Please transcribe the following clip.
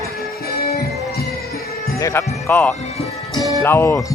นี่ครับก็ เรา